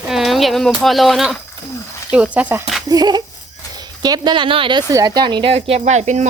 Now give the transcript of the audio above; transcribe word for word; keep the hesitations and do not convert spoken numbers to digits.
เอออย่ามันบ่พอโลเนาะ จูดซะซะ เก็บได้อละน้อยเด้อเสือเจ้านี่เด้อเก็บไว้เป็น